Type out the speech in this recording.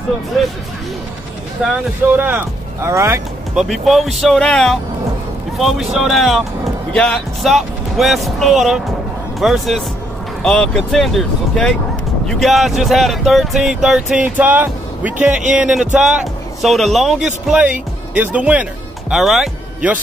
So listen, it's time to show down, all right? But before we show down, we got Southwest Florida versus Contenders, okay? You guys just had a 13-13 tie. We can't end in a tie, so the longest play is the winner, all right? Your